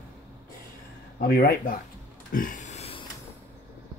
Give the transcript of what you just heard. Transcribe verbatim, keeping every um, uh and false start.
I'll be right back.